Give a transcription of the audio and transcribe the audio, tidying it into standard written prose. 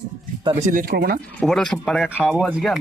তা বেশি লেট করবো না, ওভারঅল সব পায়রাকে খাওয়াবো আজকে। আর।